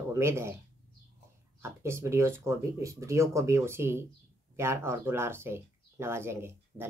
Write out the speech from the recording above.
उम्मीद है आप इस वीडियो को भी उसी प्यार और दुलार से नवाजेंगे।